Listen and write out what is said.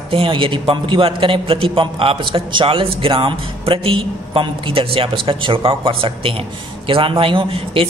हैं। और यदि पंप की बात करें, प्रति पंप आप इसका 40 ग्राम प्रति पंप की दर से आप इसका छिड़काव कर सकते हैं। किसान भाइयों, इस